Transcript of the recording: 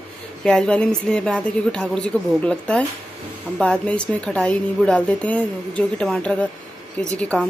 प्याज वाले हम इसलिए बनाते हैं क्योंकि ठाकुर जी को भोग लगता है। हम बाद में इसमें खटाई नींबू डाल देते हैं, जो कि टमाटर का के जी के काम।